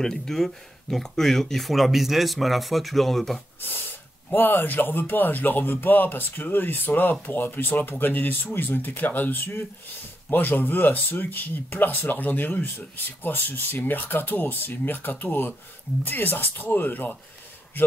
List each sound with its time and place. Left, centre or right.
0.0 s speech: centre
4.3 s speech: left